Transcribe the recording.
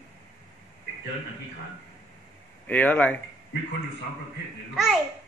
เชิญอธิษฐาน เอแล้วอะไร มีคนอยู่สามประเภทในโลก เอ้ย